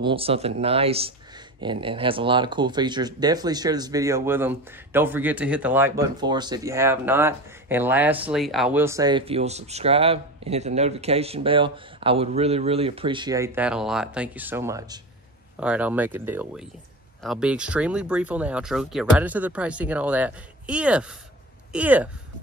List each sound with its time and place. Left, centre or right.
0.0 s speech: right